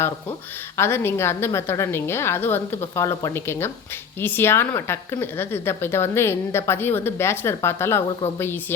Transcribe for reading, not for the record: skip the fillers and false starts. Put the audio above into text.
இருக்கும். அதை நீங்கள் அந்த மெத்தடை நீங்கள் அது வந்து இப்போ ஃபாலோ பண்ணிக்கோங்க. ஈஸியான டக்குன்னு, அதாவது இதை வந்து இந்த பதிவு வந்து பேச்சுலர் பார்த்தாலும் அவங்களுக்கு ரொம்ப ஈஸியாக.